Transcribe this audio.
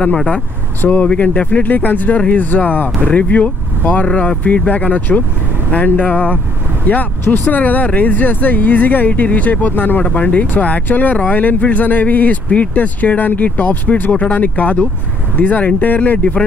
అనమాట. So we can definitely consider his review or feedback అనొచ్చు. And yeah, చూస్తున్నారు కదా, రేస్ చేస్తే ఈజీగా 80 రీచ్ అయిపోతుంది అనమాట బండి. సో యాక్చువల్గా రాయల్ ఎన్ఫీల్డ్స్ అనేవి స్పీడ్ టెస్ట్ చేయడానికి, టాప్ స్పీడ్స్ కొట్టడానికి కాదు. These are entirely different.